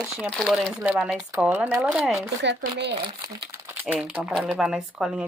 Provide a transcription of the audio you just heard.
Caixinha pro Lourenço levar na escola, né, Lourenço? Eu quero comer essa. É, então pra levar na escolinha.